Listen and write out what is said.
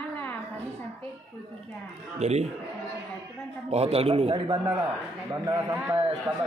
Malam kami sampai pukul 3. Jadi Pukul 3 itu kan kami ke hotel dulu. Dari bandara sampai Stabat.